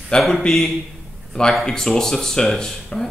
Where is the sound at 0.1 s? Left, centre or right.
Centre.